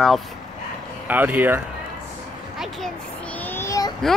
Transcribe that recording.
Mouth out here. I can see.